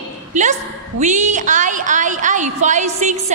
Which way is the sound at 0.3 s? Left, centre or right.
Right.